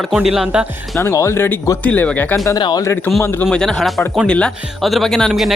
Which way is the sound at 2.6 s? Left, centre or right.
Left.